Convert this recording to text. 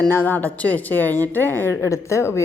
തന്നെ അത് അടച്ചു വെച്ച് കഴിഞ്ഞിട്ട് എടുത്ത്.